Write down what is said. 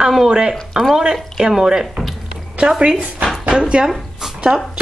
Amore, amore e amore. Ciao Prince, salutiamo. Ciao.